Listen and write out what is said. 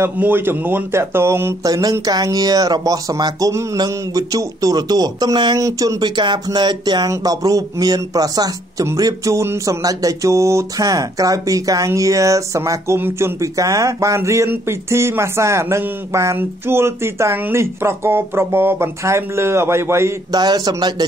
មួយចំនួនតាក់ទងទៅនឹងការងាររបស់សមាគមនិងវិទ្យុទូរទស្សន៍។ តំណាងជនពិការភ្នែកទាំង10រូបមានប្រសាសន៍ជម្រាបជូនសម្ដេចតេជោថា ក្រៅពីការងារសមាគមជនពិការបានរៀនពិធីម៉ាស្សានិងបានជួលទីតាំងនេះប្រកបរបរបន្ថែមលើអ្វីៗដែលសម្ដេចតេ